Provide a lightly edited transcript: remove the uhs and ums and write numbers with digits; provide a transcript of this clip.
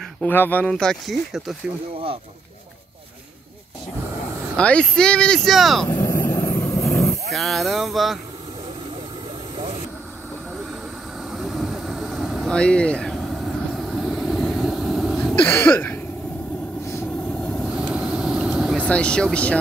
O Rafa não tá aqui, eu tô filmando. Cadê o Rafa? Aí sim, Vinicião! Caramba! Aí. Começar a encher o bichão.